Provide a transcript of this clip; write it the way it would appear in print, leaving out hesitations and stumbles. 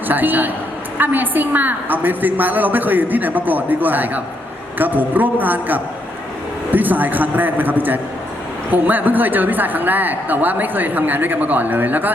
ใช่ ที่ ใช่ Amazing มาก Amazing มากแล้วเราไม่เคยเห็นที่ไหนมาก่อนดีกว่า ใช่ครับ ครับผมร่วมงานกับพี่สายครั้งแรกไหมครับพี่แจ็ค ผมอะเพิ่งเคยเจอพี่สายครั้งแรก แต่ว่าไม่เคยทำงานด้วยกันมาก่อนเลย แล้วก็